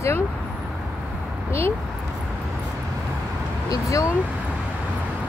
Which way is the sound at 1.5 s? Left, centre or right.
Left.